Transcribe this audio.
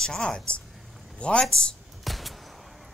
Shots. What?